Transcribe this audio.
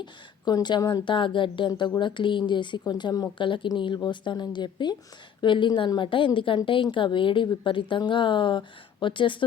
కొంచెం అంతా ఆ గడ్డి అంతా కూడా క్లీన్ చేసి కొంచెం మొక్కలకి నీళ్ళు పోస్తానని చెప్పి వెళ్ళిందనమాట. ఎందుకంటే ఇంకా వేడి విపరీతంగా వచ్చేస్తుంది.